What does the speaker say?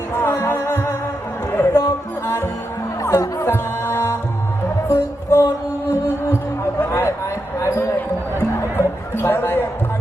ชา เพราะมันศึกษา ฝึกฝน ไปไปไปไปไป